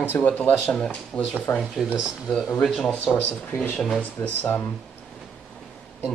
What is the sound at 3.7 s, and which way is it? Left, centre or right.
Speech, centre.